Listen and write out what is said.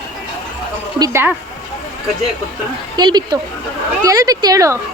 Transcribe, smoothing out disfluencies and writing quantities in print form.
ಬಿದ್ದ? ಎಲ್ಲಿ ಬಿತ್ತು? ಎಲ್ಲಿ ಬಿತ್ತು ಹೇಳು.